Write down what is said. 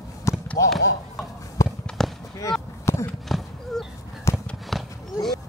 Wow.